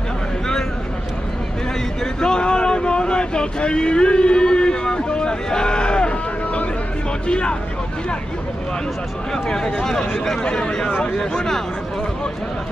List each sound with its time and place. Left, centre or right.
2.1 s vehicle: left
7.2 s speech: left
9.3 s speech: centre